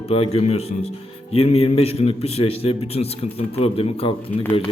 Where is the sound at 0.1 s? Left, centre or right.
Left.